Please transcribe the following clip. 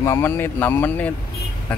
5 menit, 6 menit. Nah,